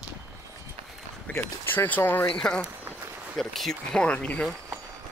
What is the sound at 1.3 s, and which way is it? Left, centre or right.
Speech, left.